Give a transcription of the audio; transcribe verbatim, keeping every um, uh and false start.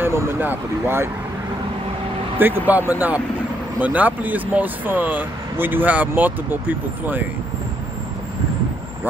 Of Monopoly, right? Think about Monopoly. Monopoly is most fun when you have multiple people playing.